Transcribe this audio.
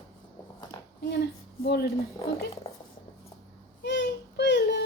എങ്ങനെ ബോൾ ഇടുന്നു? ഓക്കെ, ഏയ് പോയല്ലോ.